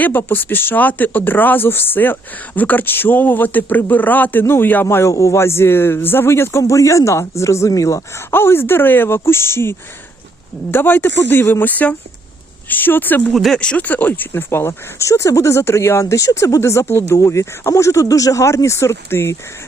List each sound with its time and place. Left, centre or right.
0.0 s speech: left
8.3 s speech: left
13.3 s speech: centre
13.6 s speech: centre; by 19.4 s left